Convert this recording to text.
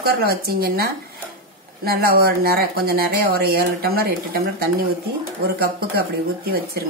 குக்கரில் வச்சிங்கன்னா நல்லா ஒரு கொஞ்சம் நிறைய ஒரு 7 டம்ளர் 8 டம்ளர் தண்ணி ஊற்றி ஒரு கப்புக்கு அப்படி ஊற்றி வச்சிருங்க.